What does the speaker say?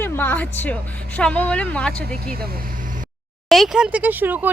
মাছও সম্ভব হলে মাছও দেখিয়ে দেবো। এইখান থেকে শুরু।